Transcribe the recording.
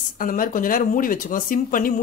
அந்த மாதிரி கொஞ்ச நேரம் மூடி வச்சுக்கோங்க. சிம் பண்ணி.